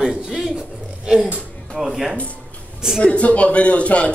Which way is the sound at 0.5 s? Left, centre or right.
Centre.